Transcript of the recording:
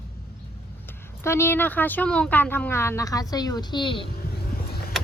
ตัวนี้นะคะชั่วโมงการทำงานนะคะจะอยู่ที่